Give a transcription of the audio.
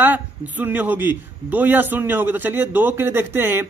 शून्य होगी, 2 या शून्य होगी। तो चलिए 2 के लिए देखते हैं।